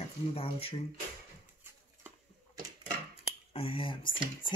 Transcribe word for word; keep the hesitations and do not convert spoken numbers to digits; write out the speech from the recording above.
From the Dollar Tree. I have some